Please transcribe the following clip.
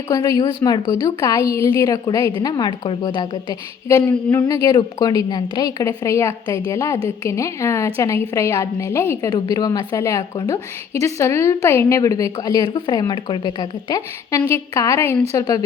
ಬೇಕು ಅಂದರೆ ಯೂಸ್ ಮಾಡ್ಬೋದು, ಕಾಯಿ ಇಲ್ದಿರ ಕೂಡ ಇದನ್ನು ಮಾಡ್ಕೊಳ್ಬೋದಾಗುತ್ತೆ. ಈಗ ನುಣ್ಣಗೆ ರುಬ್ಕೊಂಡಿದ ನಂತರ ಈ ಕಡೆ ಫ್ರೈ ಆಗ್ತಾ ಇದೆಯಲ್ಲ, ಅದಕ್ಕೇ ಚೆನ್ನಾಗಿ ಫ್ರೈ ಆದಮೇಲೆ ಈಗ ರುಬ್ಬಿರುವ ಮಸಾಲೆ ಹಾಕ್ಕೊಂಡು ಇದು ಸ್ವಲ್ಪ ಎಣ್ಣೆ ಬಿಡಬೇಕು, ಅಲ್ಲಿವರೆಗೂ ಫ್ರೈ ಮಾಡ್ಕೊಳ್ಬೇಕಾಗುತ್ತೆ. ನನಗೆ ಖಾರ ಇನ್ನು ಸ್ವಲ್ಪ.